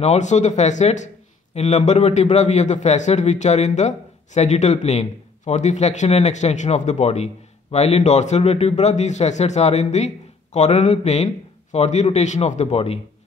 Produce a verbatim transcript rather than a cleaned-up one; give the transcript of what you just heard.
And also the facets in lumbar vertebra, we have the facets which are in the sagittal plane for the flexion and extension of the body, while in dorsal vertebra these facets are in the coronal plane for the rotation of the body.